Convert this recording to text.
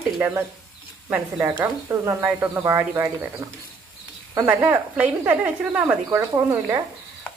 ഇല്ലെന്ന് മനസ്സിലാക്കാം. ഇത് നന്നായിട്ടൊന്ന് വാടി വാടി വരണം. അപ്പം നല്ല ഫ്ലെയിമിൽ തന്നെ വെച്ചിരുന്നാൽ മതി, കുഴപ്പമൊന്നുമില്ല.